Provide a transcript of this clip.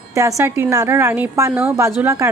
त्यासाठी नारळ आणि पानं बाजूला काढा.